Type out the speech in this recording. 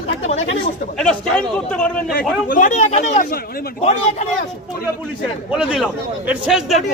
এটা স্ট্যান্ড করতে পারবেন না, ভয়ঙ্কর। বডি এখানেই আসুন, বডি এখানেই আসুন। পড়বে পুলিশের, বলে দিলাম, এর শেষ দেখবো।